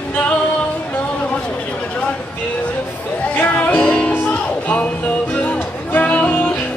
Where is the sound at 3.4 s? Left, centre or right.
Centre.